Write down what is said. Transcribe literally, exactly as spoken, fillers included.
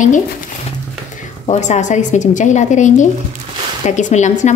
और साथ साथ इसमें चमचा हिलाते रहेंगे ताकि इसमें लम्स ना।